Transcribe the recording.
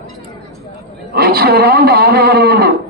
వచ్చే రౌండ్ 6వ రౌండ్.